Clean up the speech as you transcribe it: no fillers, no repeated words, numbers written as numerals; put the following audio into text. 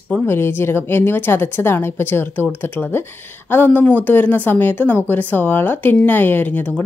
Spoon വലിയ ജീരകം എന്നിവ ചതച്ചതാണ് ഇപ്പോൾ ചേർത്ത് കൊടുത്തിട്ടുള്ളത്. അതൊന്ന് മൂത്ത് വരുന്ന സമയത്ത് നമുക്കൊരു സവാള തിന്നായി അരിഞ്ഞതും കൂടെ